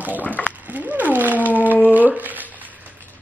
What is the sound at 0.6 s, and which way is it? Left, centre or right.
Cat, right.